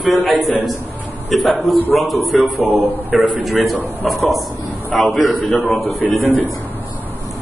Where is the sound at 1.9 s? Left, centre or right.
Centre.